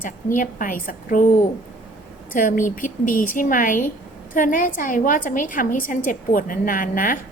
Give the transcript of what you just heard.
จากเงียบไปสักครู่ เธอมีพิษดีใช่ไหม เธอแน่ใจว่าจะไม่ทำให้ฉันเจ็บปวดนานๆนะ